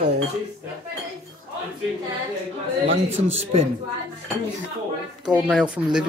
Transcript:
Langton Spin. Golden Ale from Living.